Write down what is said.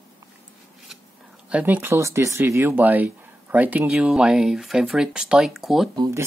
Let me close this review by writing you my favorite Stoic quote. This